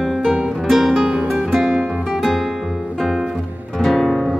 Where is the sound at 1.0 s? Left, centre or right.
Right.